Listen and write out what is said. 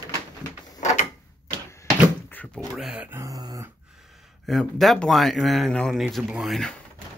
Triple rat. Yeah, that blind, no, it needs a blind.